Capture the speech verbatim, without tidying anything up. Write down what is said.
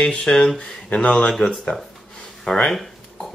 And all that good stuff. Alright?